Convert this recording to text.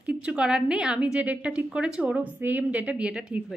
কিচ্ছু করার নেই, আমি যে ডেটটা ঠিক করেছি ওরও সেম ডেটে বিয়েটা ঠিক হয়েছে।